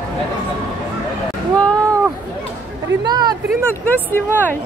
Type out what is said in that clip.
Вау! Ренат, Ренат, на, снимай!